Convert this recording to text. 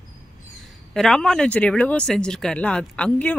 ராமானுஜர் எவ்வளவோ செஞ்சுருக்கார்ல, அங்கேயும்.